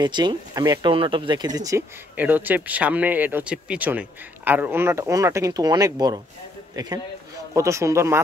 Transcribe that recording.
Matching. আমি একটা ওড়না টপ দেখিয়ে দিচ্ছি। এটা হচ্ছে সামনে, এটা হচ্ছে পিছনে। আর ওড়নাটা কিন্তু অনেক বড়, দেখেন কত সুন্দর।